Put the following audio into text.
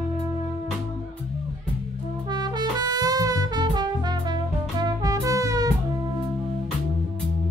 (no speech)